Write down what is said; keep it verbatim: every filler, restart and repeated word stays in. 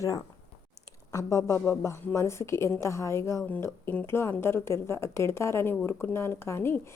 అబ్బబ్బబ్బ మనసుకి ఎంత హాయిగా ఉందో. ఇంట్లో అందరూ తిడతారని ఊరుకున్నాను కానీ.